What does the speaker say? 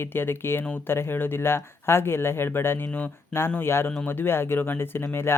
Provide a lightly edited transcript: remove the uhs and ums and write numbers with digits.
ಅದಕ್ಕೆ ಏನೂ ಉತ್ತರ ಹೇಳೋದಿಲ್ಲ. ಹಾಗೆ ಎಲ್ಲ ಹೇಳಬೇಡ ನೀನು. ನಾನು ಯಾರನ್ನು ಮದುವೆ ಆಗಿರೋ ಗಂಡಸಿನ ಮೇಲೆ.